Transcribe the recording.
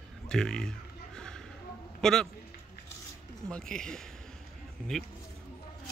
Do you? What up, monkey? Nope.